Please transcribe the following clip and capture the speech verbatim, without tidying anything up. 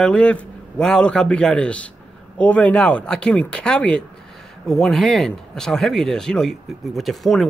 I live. Wow, look how big that is. Over and out. I can't even carry it with one hand. That's how heavy it is. You know, you, with the phone in.